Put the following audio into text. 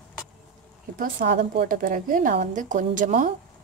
இப்போ சாதம் போட்ட பிறகு நான் வந்து கொஞ்சமாக